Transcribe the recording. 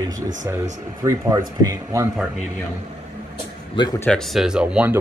It says 3 parts paint, 1 part medium. Liquitex says a 1 to